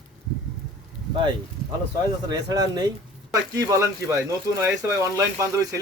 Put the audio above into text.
ভাই ভালো চয়েস আছে না, এছাড়া আর নেই। ভাই কি বলেন কি ভাই, নতুন হয়েছে ভাই অনলাইন পাঞ্জাবি।